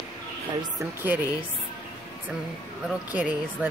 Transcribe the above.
There's some kitties, some little kitties living.